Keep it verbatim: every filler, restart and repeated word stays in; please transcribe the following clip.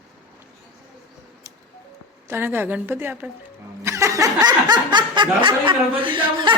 તને કયા ગણપતિ આપે? ગણપતિ ગણપતિ જ આપું.